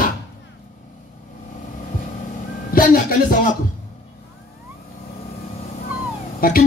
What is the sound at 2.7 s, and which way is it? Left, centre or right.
Speech, left.